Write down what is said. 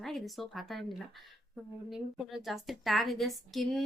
ಚೆನ್ನಾಗಿದೆ ಸೋಪ್, ಆ ಥರ ಏನಿಲ್ಲ. ನಿಮ್ಗೆ ಕೂಡ ಜಾಸ್ತಿ ಟ್ಯಾನ್ ಇದೆ ಸ್ಕಿನ್.